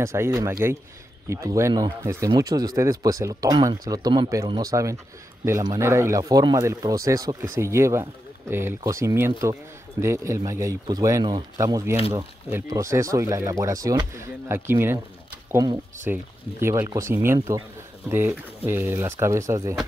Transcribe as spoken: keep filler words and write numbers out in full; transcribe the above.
Ahí de maguey. Y pues bueno, este, muchos de ustedes pues se lo toman, se lo toman, pero no saben de la manera y la forma del proceso que se lleva el cocimiento del maguey. Pues bueno, estamos viendo el proceso y la elaboración. Aquí miren cómo se lleva el cocimiento de eh, las cabezas de,